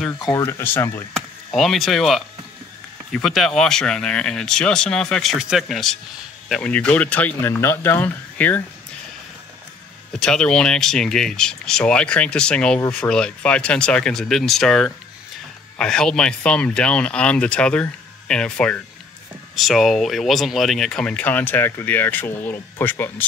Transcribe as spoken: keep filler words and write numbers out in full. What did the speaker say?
Cord assembly. Well, let me tell you what, you put that washer on there and it's just enough extra thickness that when you go to tighten the nut down here, the tether won't actually engage. So I cranked this thing over for like five, ten seconds. It didn't start. I held my thumb down on the tether and it fired. So it wasn't letting it come in contact with the actual little push button.